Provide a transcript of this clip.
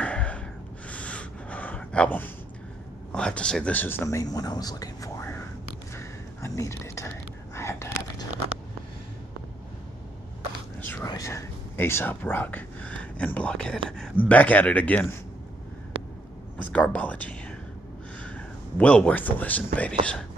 Album. I'll have to say this is the main one I was looking for. I needed it. I had to have it. That's right. Aesop Rock and Blockhead. Back at it again with Garbology. Well worth the listen, babies.